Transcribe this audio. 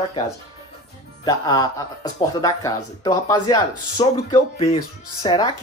Casa. As portas da casa. Então, rapaziada, sobre o que eu penso, será que